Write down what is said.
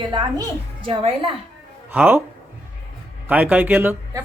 केलं आम्ही जेवायला. हाव, काय काय केलं? त्या.